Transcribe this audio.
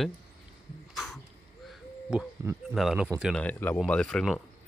Nada, no funciona, ¿eh? La bomba de freno.